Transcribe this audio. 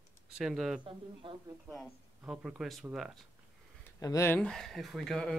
Send a help request for that. And then if we go